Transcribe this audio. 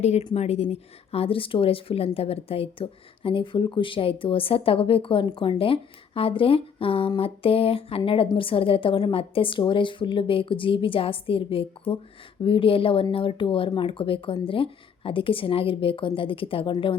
Delete ಮಾಡಿದ್ದೀನಿ, ಆದರೂ storage full ಅಂತ ಬರ್ತಾಯಿತ್ತು. ನನಗೆ ಫುಲ್ ಖುಷಿ ಆಯಿತು. ಹೊಸದು ತಗೋಬೇಕು ಅಂದ್ಕೊಂಡೆ, ಆದರೆ ಮತ್ತೆ 12-13 ಸಾವಿರದೆಲ್ಲ ತೊಗೊಂಡ್ರೆ ಮತ್ತೆ ಸ್ಟೋರೇಜ್ ಫುಲ್ಲು ಬೇಕು, GB ಜಾಸ್ತಿ ಇರಬೇಕು, ವೀಡಿಯೋ ಎಲ್ಲ 1 ಅವರ್ 2 ಅವರ್ ಮಾಡ್ಕೋಬೇಕು ಅಂದರೆ ಅದಕ್ಕೆ ಚೆನ್ನಾಗಿರಬೇಕು ಅಂತ ಅದಕ್ಕೆ ತಗೊಂಡ್ರೆ.